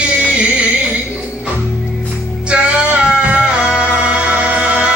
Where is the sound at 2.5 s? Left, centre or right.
Right.